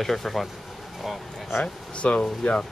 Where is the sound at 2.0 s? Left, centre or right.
Left.